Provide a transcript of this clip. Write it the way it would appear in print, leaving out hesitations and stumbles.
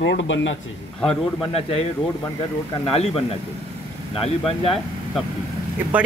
Road बनना चाहिए। हाँ, रोड बनना चाहिए, रोड बनकर रोड का नाली बनना चाहिए, नाली बन जाए तब ठीक है। बड़ी।